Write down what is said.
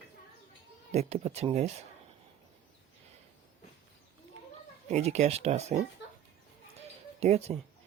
দেখতে পাচ্ছেন গাইস, এই যে ক্যাশটা আছে, ঠিক আছে।